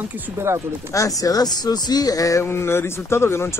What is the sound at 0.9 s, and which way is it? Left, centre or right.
Speech, left.